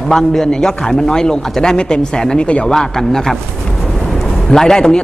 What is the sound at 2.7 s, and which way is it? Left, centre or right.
Speech, centre.